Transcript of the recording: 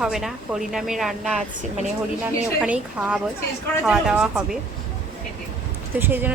হবে না, হরিনামে রান্না আছে, মানে হরিনামে ওখানেই খাওয়া দাওয়া হবে। তো সেই জন্য।